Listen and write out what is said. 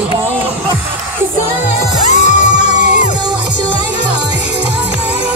'Cause I know what you like, boy.